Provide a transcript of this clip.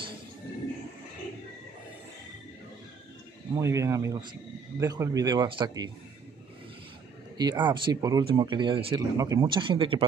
Muy bien, amigos, dejo el video hasta aquí. Y sí, por último quería decirles, ¿no?, que mucha gente que